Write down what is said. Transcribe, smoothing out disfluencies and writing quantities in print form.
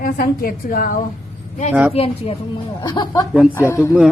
สังเกตเสื้อเอายายสิเปลี่ยนเสื้อทุกมื้อ เปลี่ยนเสียทุกเมื่อ